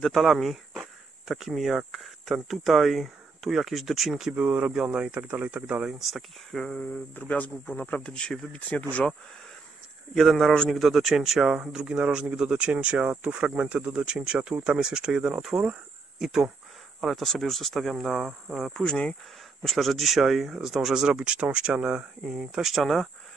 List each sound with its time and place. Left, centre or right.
0.0 s speech: centre
4.4 s speech: right
4.8 s speech: right
5.3 s speech: right
5.9 s speech: centre
7.2 s speech: left
8.0 s speech: centre
8.5 s speech: left
10.1 s speech: centre
17.0 s speech: centre
18.7 s speech: centre
19.6 s speech: centre; by 22.3 s right
22.3 s speech: centre
22.8 s speech: centre